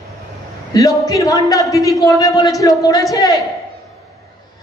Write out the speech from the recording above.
লক্ষ্মীর ভান্ডার দিদি করবে বলেছিল, করেছে?